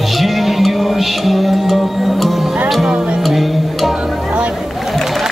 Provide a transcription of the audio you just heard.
Gee, you sure look good to me.